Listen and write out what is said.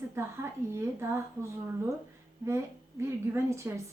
Daha iyi, daha huzurlu ve bir güven içerisinde.